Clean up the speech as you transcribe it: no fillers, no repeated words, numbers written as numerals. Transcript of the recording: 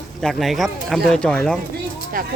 จากไหนครับอำเภอจ่อยร้อง จาก